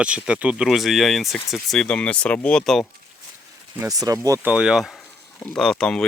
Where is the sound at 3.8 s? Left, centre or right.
Right.